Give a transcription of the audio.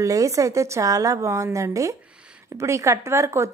Lay's అయితే చాలా బాగుందండి. ఇప్పుడు ఈ కట్ వర్క్.